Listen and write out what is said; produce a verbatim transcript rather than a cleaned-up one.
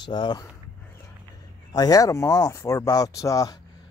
So I had them all for about uh,